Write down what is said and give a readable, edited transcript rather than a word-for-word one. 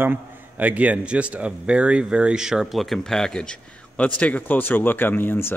Again, just a very, very sharp looking package. Let's take a closer look on the inside.